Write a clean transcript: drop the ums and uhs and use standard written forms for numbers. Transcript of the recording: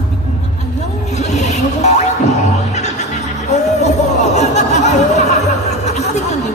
Ayaw. Acting lang.